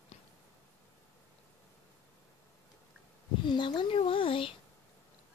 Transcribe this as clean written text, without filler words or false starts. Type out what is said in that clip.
I wonder why.